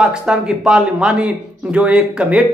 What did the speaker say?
पाकिस्तान की पार्लिमानी जो एक कमेटी।